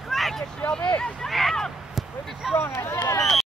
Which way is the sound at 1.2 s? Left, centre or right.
Centre.